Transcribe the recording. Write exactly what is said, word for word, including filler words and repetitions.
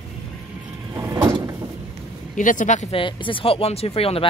Yeah, that's the back of it. It says hot one two three on the back.